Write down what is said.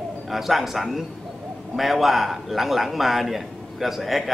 สร้างสรรค์ แม้ว่าหลังๆมาเนี่ยกระแส